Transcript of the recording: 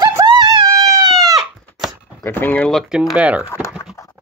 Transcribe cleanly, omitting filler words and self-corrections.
Good thing you're looking better.